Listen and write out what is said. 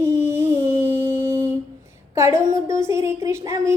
ಕಡುಮುದ್ದು Siri Krishna.